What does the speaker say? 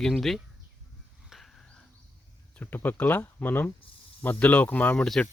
చుట్టుపక్కల మనం మధ్యలో ఒక మామిడి చెట్టు.